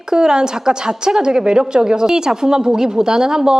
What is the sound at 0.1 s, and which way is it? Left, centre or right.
A woman's voice, right.